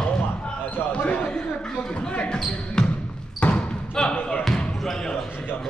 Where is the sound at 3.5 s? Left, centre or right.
Centre.